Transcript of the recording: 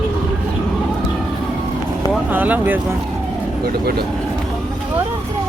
போ, அதெல்லாம் முடியாது, போ. போயிட்டு போயிட்டு.